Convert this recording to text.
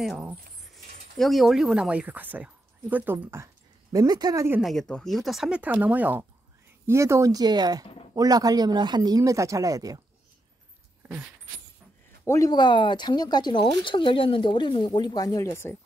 여기 올리브 나무가 이렇게 컸어요. 이것도 몇 미터나 되겠나, 이것도. 이것도 3m가 넘어요. 얘도 이제 올라가려면 한 1m 잘라야 돼요. 올리브가 작년까지는 엄청 열렸는데 올해는 올리브가 안 열렸어요.